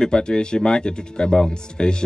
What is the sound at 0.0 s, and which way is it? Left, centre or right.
Speech, left.